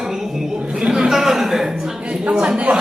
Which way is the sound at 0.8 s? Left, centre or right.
Centre.